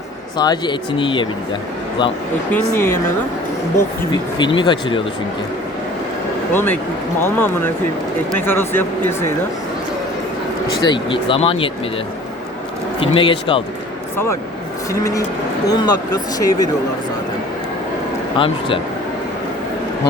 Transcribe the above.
Sadece etini yiyebildi. Ekmeğini niye yemedin? Bok gibi. Filmi kaçırıyordu çünkü. Oğlum ekmek mal mı amına koyayım? Ekmek arası yapıp yeseydi. İşte zaman yetmedi. Filme geç kaldık. Salak, filmin ilk 10 dakikası şey veriyorlar zaten. Tamam işte.